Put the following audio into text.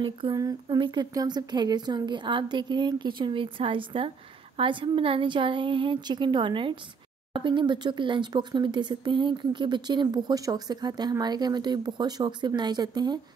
वालेकुम। उम्मीद करती हूँ आप सब खैरियत से होंगे। आप देख रहे हैं किचन विद साजिदा। आज हम बनाने जा रहे हैं चिकन डोनट्स। आप इन्हें बच्चों के लंच बॉक्स में भी दे सकते हैं क्योंकि बच्चे इन्हें बहुत शौक से खाते हैं। हमारे घर में तो ये बहुत शौक से बनाए जाते हैं।